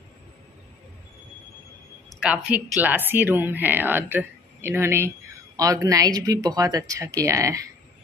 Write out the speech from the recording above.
काफ़ी classy room है और इन्होंने ऑर्गेनाइज भी बहुत अच्छा किया है।